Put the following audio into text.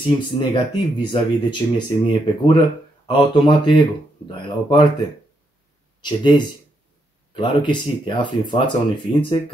Simți negativ vis-a-vis de ce mi iese mie pe gură, automat ego, dai la o parte, cedezi. Clar che si, te afli în fața unei ființe.